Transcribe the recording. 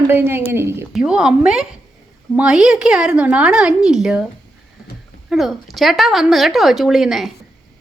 കണ്ടു കഴിഞ്ഞാൽ ഇങ്ങനെ ഇരിക്കും. അയ്യോ അമ്മേ, മൈയൊക്കെ ആയിരുന്നു, നാണ് അഞ്ഞില്ല കേട്ടോ. ചേട്ടാ വന്ന് കേട്ടോ ചൂളീന്നേ.